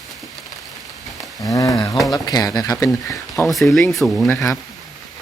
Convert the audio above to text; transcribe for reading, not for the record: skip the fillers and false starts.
ห้องรับแขกนะครับ เป็นห้อง ceiling สูงนะครับ